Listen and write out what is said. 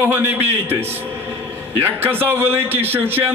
Не бійтесь. Як казав великий Шевченко,